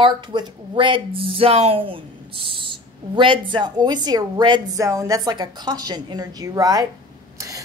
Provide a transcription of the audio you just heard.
Marked with red zones. Red zone. Well, we see a red zone. That's like a caution energy, right?